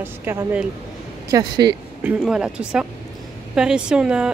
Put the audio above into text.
Caramel, café, voilà tout ça. Par ici on a